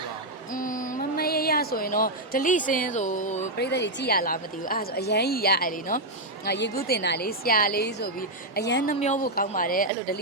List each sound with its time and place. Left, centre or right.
0.5 s a woman's voice: left